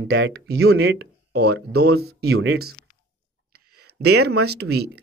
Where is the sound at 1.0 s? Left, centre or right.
Right.